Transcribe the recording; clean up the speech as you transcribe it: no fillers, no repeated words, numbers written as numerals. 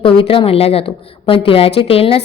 पवित्र मानला जातो. पण तिळाचे तेल.